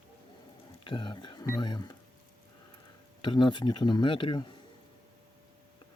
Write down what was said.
Так, маємо 13 ньютонометрів.